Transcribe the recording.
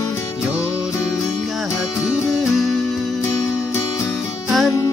夜が来る。